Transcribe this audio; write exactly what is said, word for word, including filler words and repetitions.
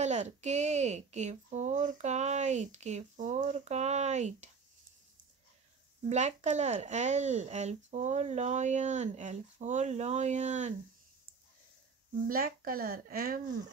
Color K, K for kite, K for kite. Black color L, L for lion, L for lion. Black color M.